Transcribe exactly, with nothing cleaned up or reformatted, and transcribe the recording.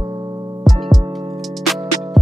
(no speech)